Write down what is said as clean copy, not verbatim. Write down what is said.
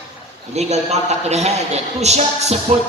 Illegal contact to the head. Two shots for